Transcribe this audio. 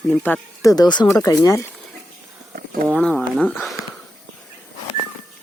ഇനി 10 ദിവസം കൂടെ കഴിഞ്ഞാൽ ഓണമാണ്.